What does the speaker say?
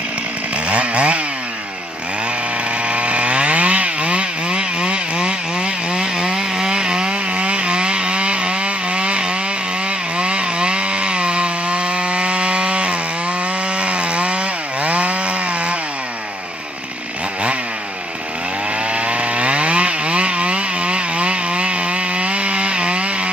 (no speech)